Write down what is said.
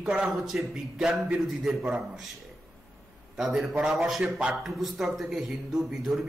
করা হচ্ছে বিজ্ঞান বিরোধীদের পরামর্শে। তাদের পরামর্শে পাঠ্যপুস্তক থেকে হিন্দু বিধর্মী।